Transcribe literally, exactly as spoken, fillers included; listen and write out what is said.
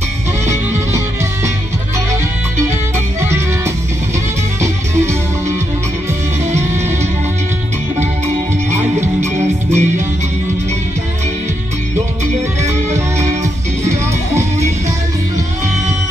Allá atrás de la montaña, donde temprano se oculta el sol.